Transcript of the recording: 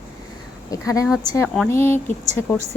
এখানে হচ্ছে অনেক ইচ্ছে করছি।